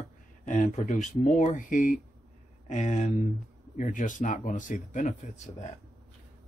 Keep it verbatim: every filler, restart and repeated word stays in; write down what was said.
and produce more heat, and you're just not gonna see the benefits of that.